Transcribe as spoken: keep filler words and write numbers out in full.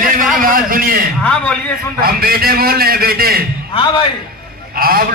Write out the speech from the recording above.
मेरी बात सुनिए। हाँ बोलिए, सुन रहे। हम बेटे बोल रहे हैं, बेटे। हाँ भाई। आप।